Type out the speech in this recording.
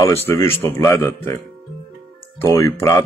Ste vi što gledate to i pratite.